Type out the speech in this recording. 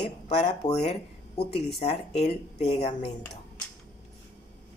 Para poder utilizar el pegamento.